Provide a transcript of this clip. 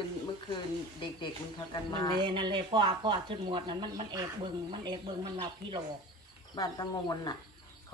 เมื่อคืนเด็กๆมันพากันมา นั่นเลยนั่นเลยพ่อชุดหมวดนั้นมันแอบเบิงมันแอบเบิงมันว่าพี่หลอก บ้านตะโงนน่ะ